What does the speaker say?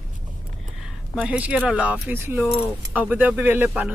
మహేష్ గారు వాళ్ళ ఆఫీస్లో అబుదాబి వెళ్ళే పని.